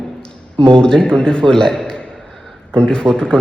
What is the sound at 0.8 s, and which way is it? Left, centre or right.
A man's voice, centre.